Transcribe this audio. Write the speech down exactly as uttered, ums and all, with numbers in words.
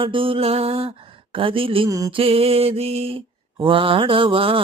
కదిలించేది వాడవా.